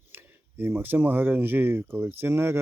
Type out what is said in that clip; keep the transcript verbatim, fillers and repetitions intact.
І Максима Гаранжі, і колекціонера.